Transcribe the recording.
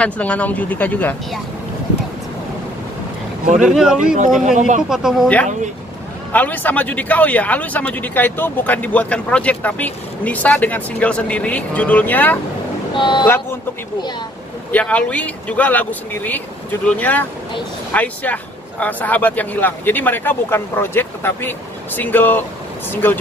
Fans dengan Om Judika juga? Iya. Sebenarnya Alwi mau nyanyi pop atau mau ya? Alwi sama Judika, oh iya, Alwi sama Judika itu bukan dibuatkan project, tapi Nisa dengan single sendiri, judulnya Lagu Untuk Ibu. Iya. Yang Alwi juga lagu sendiri, judulnya Aisyah, Sahabat Yang Hilang. Jadi mereka bukan project, tetapi single.